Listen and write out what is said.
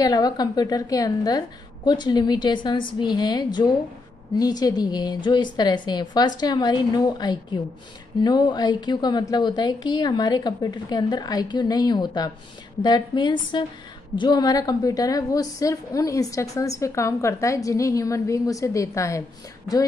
अलावा कंप्यूटर के अंदर कुछ लिमिटेशंस भी हैं जो नीचे दी गई हैं, जो इस तरह से हैं। फर्स्ट है हमारी no IQ। No IQ का मतलब होता है कि हमारे कंप्यूटर के अंदर IQ नहीं होता। That means जो हमारा कंप्यूटर है वो सिर्फ उन इंस्ट्रक्शंस पे काम करता है जिन्हें ह्यूमन बीइंग उसे देता है। जो।